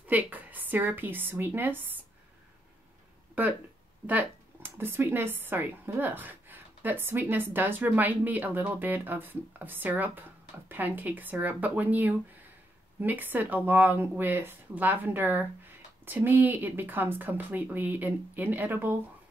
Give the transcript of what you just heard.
Thick, syrupy sweetness. But that sweetness, sorry, ugh, that sweetness does remind me a little bit of syrup, of pancake syrup. But when you mix it along with lavender, to me, it becomes completely inedible.